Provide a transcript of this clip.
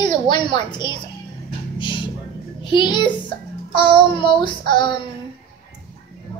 Is 1 month. He is almost.